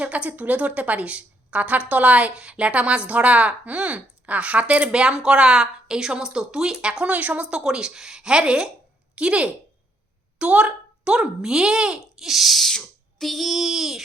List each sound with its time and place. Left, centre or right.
0.0 s a woman's voice: right
7.5 s a woman's voice: centre
12.3 s owl: centre